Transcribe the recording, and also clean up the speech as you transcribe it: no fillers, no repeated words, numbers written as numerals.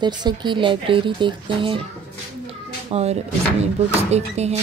मदरसा की लाइब्रेरी देखते हैं और इसमें बुक्स देखते हैं।